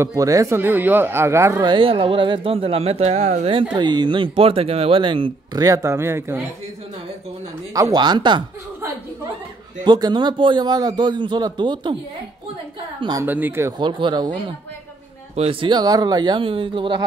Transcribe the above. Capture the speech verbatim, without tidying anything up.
Por eso le digo, yo agarro a ella, la voy a ver dónde la meto allá adentro y no importa que me huelen riata a mí. Que me... Así hice una vez con una niña. Aguanta. Porque no me puedo llevar las dos de un solo tuto. Una en cada No, hombre, ni que Hulk fuera uno. Pues sí, agarro la llave y lo voy a dejar.